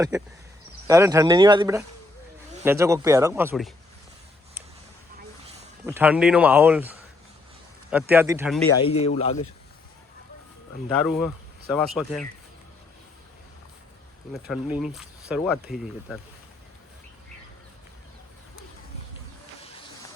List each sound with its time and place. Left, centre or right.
0.9 s speech: centre
5.8 s speech: centre
8.8 s a man's voice: centre
10.8 s speech: centre
14.3 s speech: centre